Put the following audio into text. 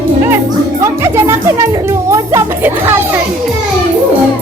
Huwag ka dyan ako nanonood, sabi ni tatay.